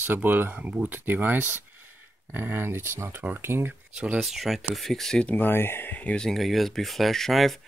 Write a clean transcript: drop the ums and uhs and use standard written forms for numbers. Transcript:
Boot device and it's not working. So let's try to fix it by using a USB flash drive.